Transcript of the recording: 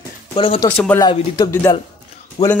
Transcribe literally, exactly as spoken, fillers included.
Wala nga toog si mbalaa bi di tëb di dal wala.